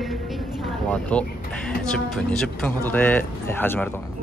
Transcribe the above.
もうあと10分20分ほどで始まると思います。